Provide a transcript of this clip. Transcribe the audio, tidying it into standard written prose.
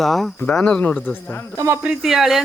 Banner ನೋಡು ದೋಸ್ತ. ನಮ್ಮ ಪ್ರೀತಿಯ.